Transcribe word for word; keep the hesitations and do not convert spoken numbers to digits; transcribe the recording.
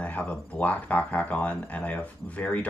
I have a black backpack on, and I have very dark.